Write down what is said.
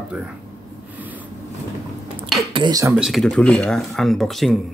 Oke, sampai segitu dulu ya unboxing.